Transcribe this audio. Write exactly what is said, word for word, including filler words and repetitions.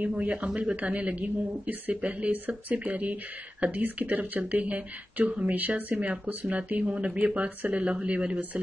हूँ या अमल बताने लगी हूँ, इससे पहले सबसे प्यारी हदीस की तरफ चलते हैं जो हमेशा से मैं आपको सुनाती हूँ। नबी पाक सल्लल्लाहु अलैहि वसल्लम।